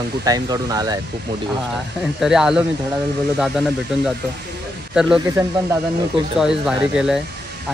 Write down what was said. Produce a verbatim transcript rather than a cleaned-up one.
Anku time काढून आलाय, खूप मोठी गोष्ट. हा, तरी आलो मी थोडा वेळ, बोललो दादांना भेटून जातो. तर लोकेशन पण दादांनी खूप चॉईस भारी केलं आहे.